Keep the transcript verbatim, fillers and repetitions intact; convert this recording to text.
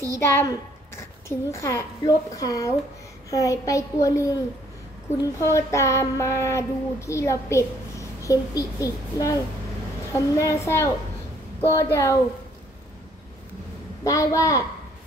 สีดำ ถึงขาลบขาวหายไปตัวหนึ่ง คุณพ่อตามมาดูที่เล้าเป็ด เห็นปิตินั่ง ทำหน้าเศร้า ก็เดา ได้ว่า